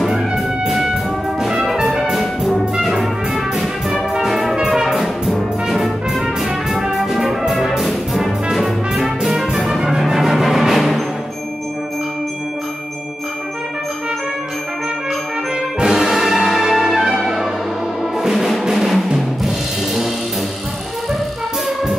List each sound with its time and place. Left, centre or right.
0.0 s music: centre
1.9 s brass instrument: centre
2.6 s music: centre
4.3 s brass instrument: centre
7.5 s music: centre
15.8 s music: centre